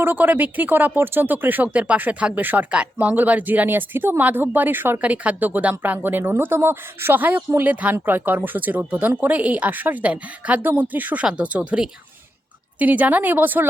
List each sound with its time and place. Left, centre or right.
0.0 s speech: right